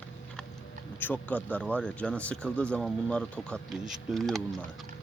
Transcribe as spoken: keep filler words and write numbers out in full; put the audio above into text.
Bu çok gaddar var ya, canı sıkıldığı zaman bunları tokatlıyor, hiç dövüyor bunları.